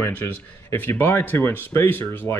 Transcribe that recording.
inches. If you buy 2-inch spacers like